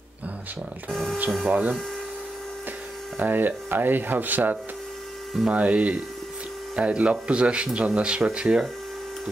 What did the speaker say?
Sorry, I'll turn on some volume. I have set my idle up positions on this switch here.